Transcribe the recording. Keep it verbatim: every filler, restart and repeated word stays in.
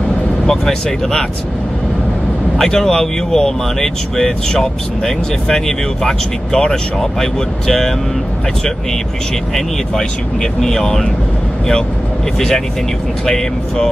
What can I say to that? I don't know how you all manage with shops and things. If any of you have actually got a shop, I would, um, I'd certainly appreciate any advice you can give me on, you know, if there's anything you can claim for.